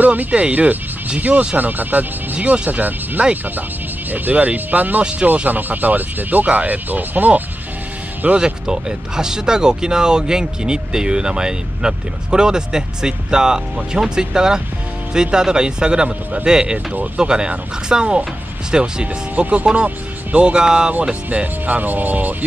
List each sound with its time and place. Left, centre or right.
0.0 s speech: right
1.6 s speech: right
2.3 s speech: right
8.4 s speech: centre
16.7 s speech: right
17.2 s speech: centre
19.3 s speech: right
21.3 s speech: right